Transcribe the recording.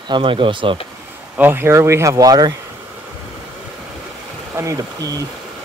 I'm going to go slow. Oh, here we have water. I need to pee.